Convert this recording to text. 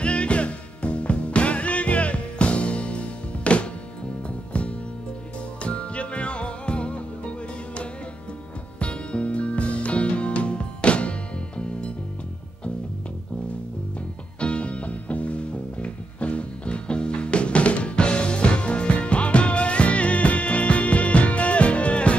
Get me on your way, baby. On my way, baby.